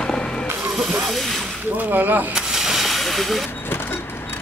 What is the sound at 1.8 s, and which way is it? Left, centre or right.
Speech, right.